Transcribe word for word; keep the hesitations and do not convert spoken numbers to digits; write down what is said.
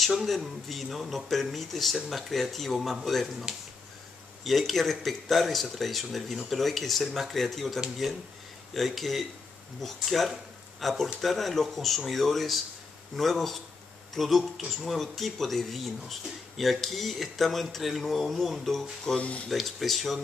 Del vino nos permite ser más creativo, más moderno. Y hay que respetar esa tradición del vino, pero hay que ser más creativo también y hay que buscar aportar a los consumidores nuevos productos, nuevo tipo de vinos. Y aquí estamos entre el nuevo mundo con la expresión.